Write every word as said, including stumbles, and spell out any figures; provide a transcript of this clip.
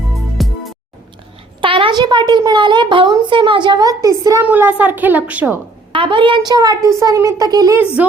तानाजी पाटील म्हणाले, भाऊंचे माझ्यावर तिसऱ्या मुलासारखे लक्ष. बाबर यांच्या वाढदिवसानिमित्त केली.